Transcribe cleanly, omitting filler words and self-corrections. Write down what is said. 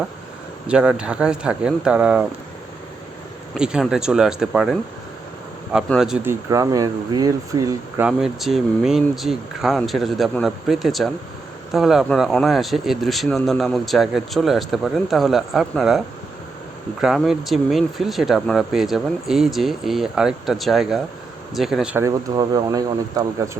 যারা ঢাকায় থাকেন তারা এখানটায় চলে আসতে পারেন। আপনারা যদি গ্রামের রিয়েল ফিল, গ্রামের যে মেইন যে ঘ্রাণ সেটা যদি আপনারা পেতে চান, তাহলে আপনারা অনায়াসে এই দৃষ্টিনন্দন নামক জায়গায় চলে আসতে পারেন। তাহলে আপনারা গ্রামের যে মেইন ফিল সেটা আপনারা পেয়ে যাবেন। এই যে এই আরেকটা জায়গা যেখানে সারিবদ্ধভাবে অনেক অনেক তাল গাছ।